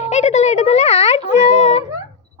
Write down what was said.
এটা তোলো, এটা তোলো, আচ্ছা।